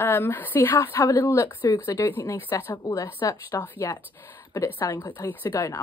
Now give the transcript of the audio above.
So you have to have a little look through because I don't think they've set up all their search stuff yet, but it's selling quickly, so go now.